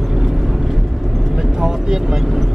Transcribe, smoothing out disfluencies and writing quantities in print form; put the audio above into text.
លេចថតទៀតមិញ។